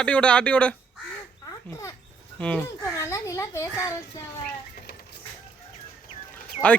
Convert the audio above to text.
ஆட்டி விடு, ஆட்டி விடு. ம். இப்போ நல்லா நிலா பேச ஆரம்பிச்சாவ. அது.